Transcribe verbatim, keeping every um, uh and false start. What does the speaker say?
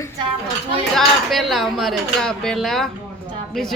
ચા પેલા અમારે, ચા પેલા. બીજું.